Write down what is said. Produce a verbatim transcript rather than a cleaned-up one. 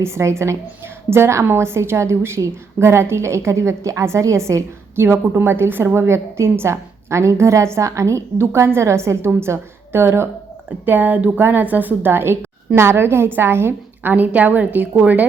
विसरायचं नाही. जर अमावस्येच्या दिवशी घरातील एखादी व्यक्ती आजारी असेल किंवा कुटुंबातील सर्व व्यक्तींचा आणि घराचा आणि दुकान जर असेल तुमचं तर त्या दुकानाचा सुद्धा एक नारळ घ्यायचा आहे आणि त्यावरती कोरड्या.